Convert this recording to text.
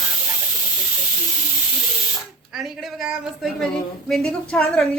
बघा, आता कसं मस्त दिसतंय. आणि इकडे बघा, मस्त की माझी मेहंदी खूप छान रंगली.